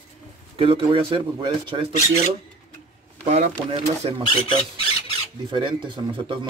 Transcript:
¿Qué es lo que voy a hacer? Pues voy a desechar esta tierra para ponerlas en macetas diferentes, en macetas